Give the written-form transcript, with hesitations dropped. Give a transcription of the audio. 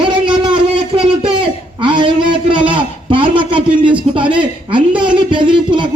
కొడంగల్లో 60 ఎకరాలు ఉంటే ఆ 20 ఎకరాల ఫార్మా కంపెనీ తీసుకుంటా అని అందరినీ బెదిరింపులకు.